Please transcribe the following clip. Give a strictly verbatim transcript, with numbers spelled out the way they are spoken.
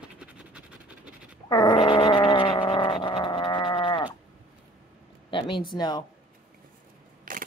That means no.